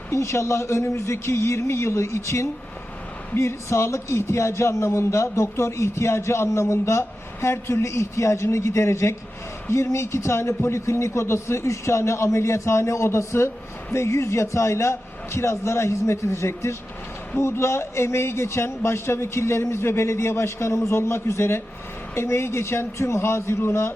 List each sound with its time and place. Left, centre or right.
0.1 s a man's voice: left